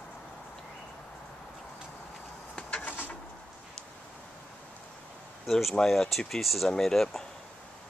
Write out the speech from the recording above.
There's my two pieces I made up.